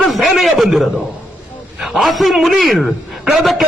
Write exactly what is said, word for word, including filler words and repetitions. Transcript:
ಸೇನೆಯ ಬಂದಿರೋದು. ಆಸಿಮ್ ಮುನೀರ್ ಕಳೆದ.